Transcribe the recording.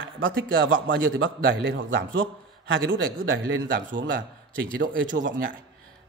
Bác thích vọng bao nhiêu thì bác đẩy lên hoặc giảm xuống. Hai cái nút này cứ đẩy lên giảm xuống là chỉnh chế độ echo vọng nhại.